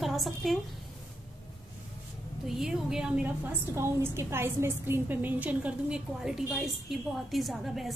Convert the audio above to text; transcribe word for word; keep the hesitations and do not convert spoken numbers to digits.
करा सकते हैं। तो ये हो गया मेरा फर्स्ट गाउन। इसके प्राइस मैं स्क्रीन पे मेंशन कर दूंगी। क्वालिटी वाइज ये बहुत ही ज़्यादा बेस्ट।